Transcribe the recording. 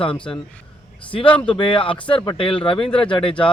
Samson, Shivam Dube, Axar Patel, Ravindra Jadeja,